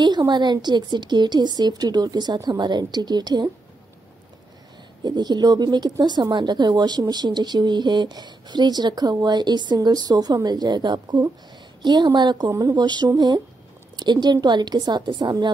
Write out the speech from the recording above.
ये हमारा entry exit gate है, सेफ्टी डोर के साथ हमारा एंट्री गेट है। ये देखिए लॉबी में कितना सामान रखा है, वॉशिंग मशीन रखी हुई है, फ्रिज रखा हुआ है, एक सिंगल सोफा मिल जाएगा आपको। ये हमारा कॉमन वॉशरूम है, इंडियन टॉयलेट के साथ सामने।